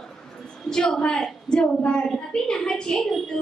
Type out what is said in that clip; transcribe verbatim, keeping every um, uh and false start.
जोहार। जोहार। अबी नहा चेनुतु।